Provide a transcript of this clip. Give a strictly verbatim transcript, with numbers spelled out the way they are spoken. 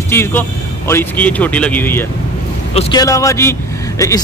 चीज़ को, और इसकी ये छोटी लगी हुई है। उसके अलावा जी इस।